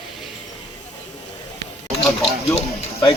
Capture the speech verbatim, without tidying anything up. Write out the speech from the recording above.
มาเกาะยุไป